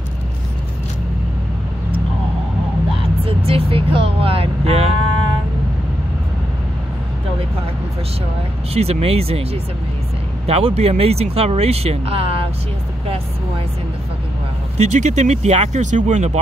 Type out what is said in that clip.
Oh, that's a difficult one. Yeah. Dolly Parton for sure. She's amazing. She's amazing. That would be amazing collaboration. She has the best voice in the fucking world. Did you get to meet the actors who were in the